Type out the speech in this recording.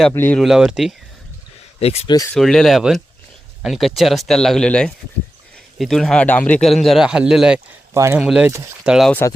आपली रुलावरती एक्सप्रेस सोडलेला आहे आपण आणि कच्च्या रस्त्याला लागलेलो आहे. इथून हा डांबरीकरण जरा हललेला आहे, पाण्यामुळे तलाव साचून.